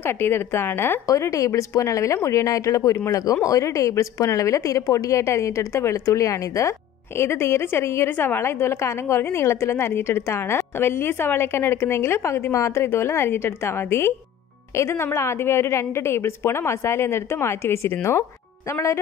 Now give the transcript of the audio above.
Cut ചെയ്തെടുത്തതാണ്. 1 table spoon അളവിൽ മുഴുവനായിട്ടുള്ള കുരുമുളകും 1 ടേബിൾ സ്പൂൺ അളവിൽ തീരെ പൊടിയായിട്ട് അരിഞ്ഞിട്ടെടുത്ത വെളുത്തുള്ളിയാണിത്. ഇത് തീരെ ചെറിയൊരു സവാള ഇതുപോലെ കനം കുറഞ്ഞ് നീളത്തിലൊന്ന് അരിഞ്ഞിട്ടെടുത്താണ്. വലിയ സവാളയൊക്കെയാണ് എടുക്കുന്നതെങ്കിൽ പകുതി മാത്രം ഇതുപോലെ അരിഞ്ഞിട്ടെടുത്താൽ മതി. ഇത് നമ്മൾ ആദ്യമേ ഒരു 2 ടേബിൾ സ്പൂൺ മസാല എന്നെടുത്ത് മാറ്റി വെച്ചിരുന്നു. നമ്മളൊരു